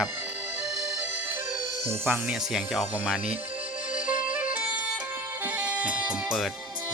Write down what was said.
หูฟังเนี่ยเสียงจะออกประมาณนี้ เนี่ยผมเปิด